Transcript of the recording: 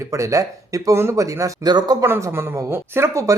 அடிப்படையில் இப்போ வந்து பார்த்தீங்கன்னா இந்த ரொக்கப்பணம் சம்பந்தமாகவும் சிறப்பு.